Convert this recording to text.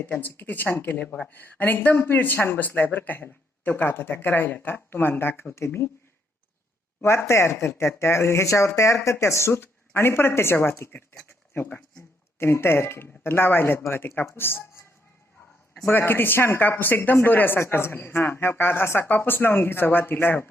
त्यांचं किती छान केलंय बघा. आणि एकदम पीठ छान बसलाय बरं का ह्याला. तो का आता त्या करायला आता तुम्हाला दाखवते मी. वात तयार करतात त्या, ह्याच्यावर तयार करतात सूत आणि परत त्याच्या वाती करतात. हो का, त्यांनी तयार केलं. आता लावायल्यात बघा ते कापूस. बघा किती छान कापूस एकदम दोऱ्यासारखा झाला. हा, हो का, असा कापूस लावून घ्यायचा वातीला. हो का.